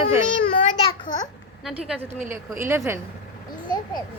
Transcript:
তুমি মো দেখো। না, ঠিক আছে, তুমি লেখো 11। 11।